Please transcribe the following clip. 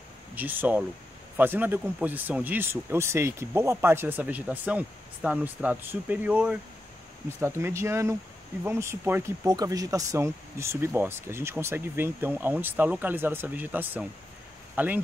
de solo. Fazendo a decomposição disso, eu sei que boa parte dessa vegetação está no estrato superior, no estrato mediano e vamos supor que pouca vegetação de subbosque. A gente consegue ver então aonde está localizada essa vegetação. Além